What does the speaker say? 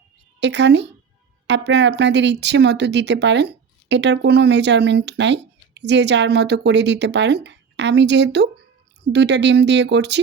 এখানে আপনারা আপনাদের ইচ্ছে মতো দিতে পারেন, এটার কোনো মেজারমেন্ট নাই, যে যার মতো করে দিতে পারেন। আমি যেহেতু দুইটা ডিম দিয়ে করছি।